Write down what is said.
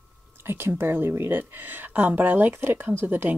I can barely read it. But I like that it comes with a